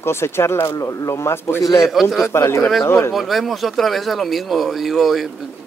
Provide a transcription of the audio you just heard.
Cosechar lo más posible de puntos para Libertadores, ¿no? Volvemos otra vez a lo mismo, digo.